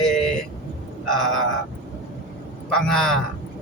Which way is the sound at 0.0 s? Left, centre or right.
Centre.